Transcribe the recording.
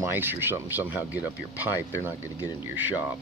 Mice or something somehow get up your pipe, they're not going to get into your shop.